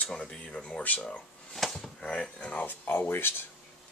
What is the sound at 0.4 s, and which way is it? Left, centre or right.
Speech, left.